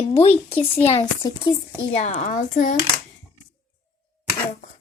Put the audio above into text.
Bu ikisi yani 8 ila 6 yok.